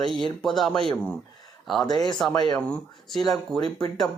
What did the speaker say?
ஈர்ப்பது அமையும். அதே சமயம் சில குறிப்பிட்ட.